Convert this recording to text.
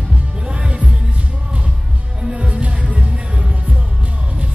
But I ain't finished strong. Another night, the inevitable prolong.